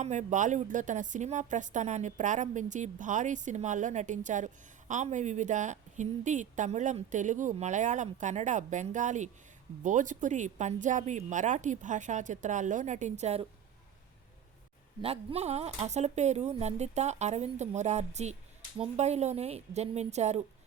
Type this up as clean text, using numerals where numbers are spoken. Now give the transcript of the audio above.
ఆమె బాలీవుడ్లో తన సినిమా ప్రస్థానాన్ని ప్రారంభించి భారీ సినిమాల్లో నటించారు. ఆమె వివిధ హిందీ, తమిళం, తెలుగు, మలయాళం, కన్నడ, బెంగాలీ, భోజ్పురి, పంజాబీ, మరాఠీ భాషా చిత్రాల్లో నటించారు. నగ్మా అసలు పేరు నందితా అరవింద్ మొరార్జీ. ముంబైలోనే జన్మించారు.